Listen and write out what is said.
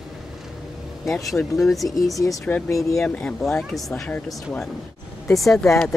Naturally, blue is the easiest, red medium, and black is the hardest one. They said that